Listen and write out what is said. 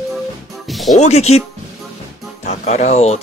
攻撃。宝を。